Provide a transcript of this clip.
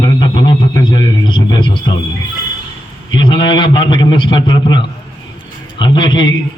మరింత బలోపేతం చేయాలనే సందేశం వస్తూ ఉంది. ఈ సందర్భంగా భారత కమ్యూనిస్ట్ పార్టీ తరఫున అందరికీ.